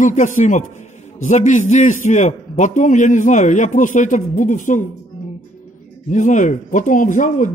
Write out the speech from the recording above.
Касымов за бездействие. Потом, я не знаю, я просто это буду все, не знаю, потом обжаловать.